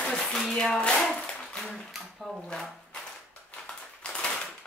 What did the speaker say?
Così, ho paura.